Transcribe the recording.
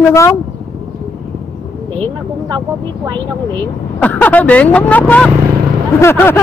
Được không? Điện nó cũng đâu có biết quay đâu điện. Điện bấm nút á.